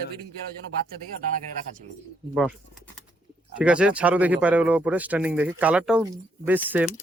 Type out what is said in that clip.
Breeding পেয়ারের জন্য বাচ্চা দেখে ডানা কেটে রাখা ছিল। বাহ, ঠিক আছে, ছাড়ো দেখি পায়রাগুলো উপরে স্ট্যান্ডিং দেখি। কালারটাও বেশ সেম।